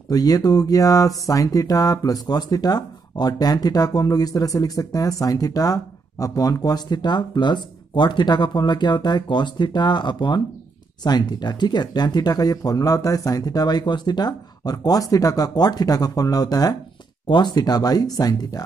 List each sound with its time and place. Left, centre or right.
0.1 s speech: left
11.1 s speech: left
17.3 s speech: left